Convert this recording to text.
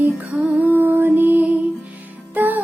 ক্ষণে।